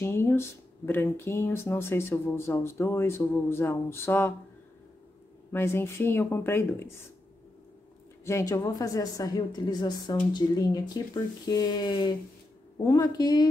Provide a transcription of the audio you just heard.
Branquinhos, não sei se eu vou usar os dois ou vou usar um só, mas enfim, eu comprei dois. Gente, eu vou fazer essa reutilização de linha aqui, porque uma que